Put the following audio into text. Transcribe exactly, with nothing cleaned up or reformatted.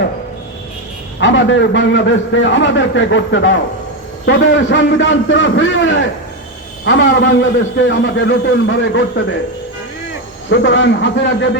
আমাদের বাংলাদেশকে আমাদেরকে করতে দাও। তোদের সংবিধান তোরা ফিরিয়ে দে, আমার বাংলাদেশকে আমাকে নতুন ভাবে গড়তে দে। সুতরাং হাসিনাকে।